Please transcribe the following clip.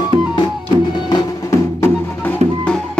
(no speech)